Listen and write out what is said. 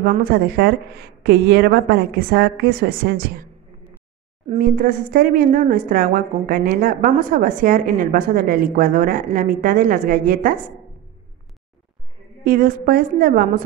Vamos a dejar que hierva para que saque su esencia. Mientras está hirviendo nuestra agua con canela, vamos a vaciar en el vaso de la licuadora la mitad de las galletas y después le vamos